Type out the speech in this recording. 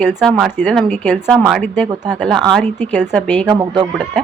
ಕೆಲಸ ಮಾಡ್ತಿದ್ರೆ ನಮಗೆ ಕೆಲಸ ಮಾಡಿದ್ದೇ ಗೊತ್ತಾಗಲ್ಲ, ಆ ರೀತಿ ಕೆಲಸ ಬೇಗ ಮುಗ್ದೋಗ್ಬಿಡುತ್ತೆ.